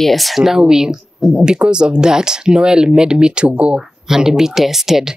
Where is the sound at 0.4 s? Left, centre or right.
Centre.